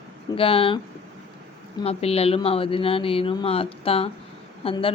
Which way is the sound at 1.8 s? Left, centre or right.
Left.